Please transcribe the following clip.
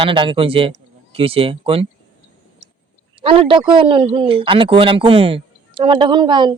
আনে ডাকে কইছে কি হইছে কোন? আনের কই নুন শুনি। আনে কোন আমি কমু। আমারটা শুনবেন।